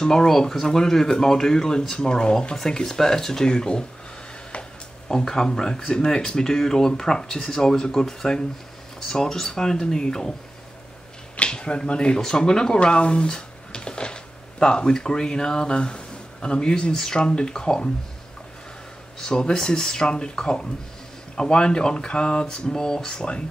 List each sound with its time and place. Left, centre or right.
0.0 s speech: centre
11.3 s speech: left
19.1 s speech: centre